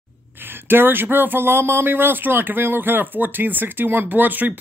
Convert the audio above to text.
Derek Shapiro for La Mami Restaurant, conveniently located at 1461 Broad Street,